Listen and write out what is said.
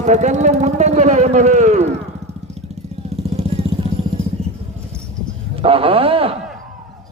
సెకండ్లు ముందంజలో ఉన్నది. ఆహా!